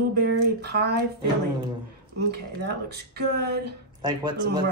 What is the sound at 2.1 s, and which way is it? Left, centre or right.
Speech, right.